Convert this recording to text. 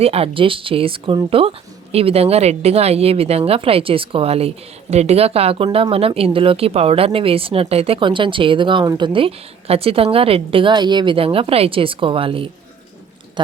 Adjust చేసుకుంటూ ఈ విధంగా రెడ్గా అయ్యే విధంగా ఫ్రై చేసుకోవాలి. రెడ్గా కాకుండా మనం ఇందులోకి పౌడర్ని వేసినట్టయితే కొంచెం చేదుగా ఉంటుంది. ఖచ్చితంగా రెడ్గా అయ్యే విధంగా ఫ్రై చేసుకోవాలి.